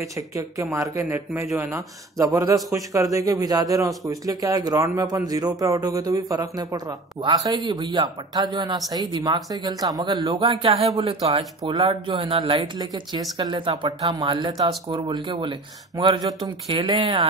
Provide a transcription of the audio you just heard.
छक्के के मार के नेट में जो है ना जबरदस्त खुश कर दे के भिजा दे रहा हूँ उसको। इसलिए क्या है, ग्राउंड में अपन 0 पे आउट हो गए तो भी फर्क नहीं पड़ रहा। वाकई जी भैया पट्टा जो है ना सही दिमाग से खेलता, मगर लोग क्या है बोले तो आज पोलार्ड जो है ना लाइट लेके चेस कर लेता, पट्टा मार लेता स्कोर बोल के बोले, मगर जो तुम खेले हैं।